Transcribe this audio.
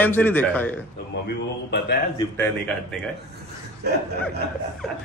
Time से नहीं देखा ये। तो मम्मी पापा को पता है जिप टाई नहीं काटने का।